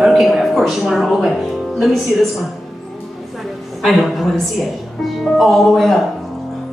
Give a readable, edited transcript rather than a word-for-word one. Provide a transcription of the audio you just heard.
Okay, of course, you want it all the way. Let me see this one. I know, I want to see it. All the way up.